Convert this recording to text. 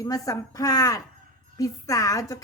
มาสัมภาษณ์พี่สาวเจ้า